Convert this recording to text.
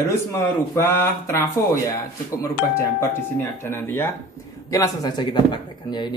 Harus merubah trafo ya, cukup merubah jumper di sini ada nanti ya. Oke, langsung saja kita praktekkan ya. Ini